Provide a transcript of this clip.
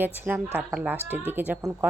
গেছিলাম। তারপর লাস্টের দিকে যখন